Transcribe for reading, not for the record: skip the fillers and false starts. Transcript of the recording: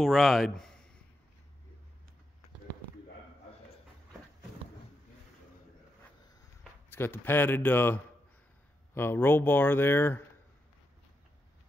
Ride. It's got the padded roll bar there.